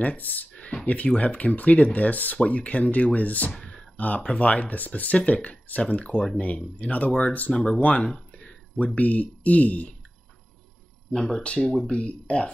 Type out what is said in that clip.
Minutes. If you have completed this, what you can do is provide the specific seventh chord name. In other words, number 1 would be E. Number 2 would be F.